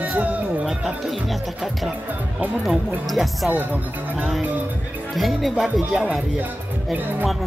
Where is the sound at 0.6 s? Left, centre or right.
Centre.